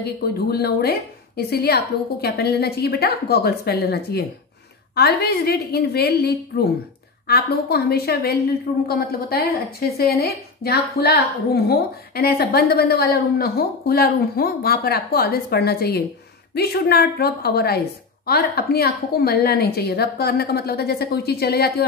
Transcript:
लगे, कोई धूल ना उड़े, इसीलिए आप लोगों को क्या पहन लेना चाहिए बेटा? गॉगल्स पहन लेना चाहिए। Always read in well lit room. आप लोगों को हमेशा well lit room का मतलब होता है अच्छे से, यानी जहाँ खुला रूम हो, यानी ऐसा बंद बंद वाला रूम ना हो, खुला रूम हो, वहां पर आपको ऑलवेज पढ़ना चाहिए। We should not rub our eyes, और अपनी आंखों को मलना नहीं चाहिए। रब करने का मतलब होता है जैसे कोई चीज चले जाती है।